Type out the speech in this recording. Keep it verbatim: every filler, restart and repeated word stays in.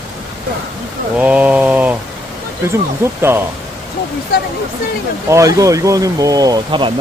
와, 근데 좀 무섭다. 저 물살에는 휩쓸리면 아, 이거, 이거는 뭐 다 맞나?